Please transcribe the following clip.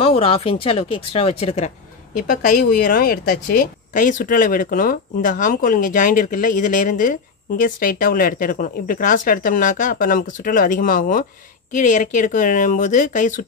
ஒரு 1/2 இன்ச் அளவுக்கு எக்ஸ்ட்ரா வச்சுருக்கிறேன். இப்போ கை உயரம் எடுத்தாச்சு. கை சுற்றளவு எடுக்கணும். இந்த ஹாம்கோல் இங்கே ஜாயிண்ட் இருக்குல்ல, இதிலேருந்து இங்கே ஸ்ட்ரைட்டாக உள்ள எடுத்து எடுக்கணும். இப்படி கிராஸில் எடுத்தோம்னாக்கா அப்போ நமக்கு சுற்றளவு அதிகமாகும். கீழே இறக்கி எடுக்கும்போது கை